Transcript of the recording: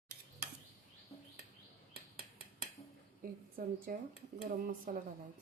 1 चमचा गरम मसाला घालायचा.